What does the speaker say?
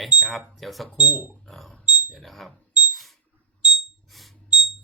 นะครับ เดี๋ยวสักครู่เดี๋ยวนะครับ